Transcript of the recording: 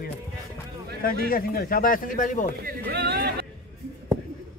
चल ठीक है, सिंगल। शाबाश, की पहली बॉल।